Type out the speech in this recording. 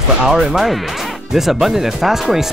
For our environment. This abundant and fast-growing